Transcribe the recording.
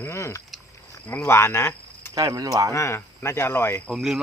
มันหวานนะ ใช่ มันหวาน น่าจะอร่อย ผมลืม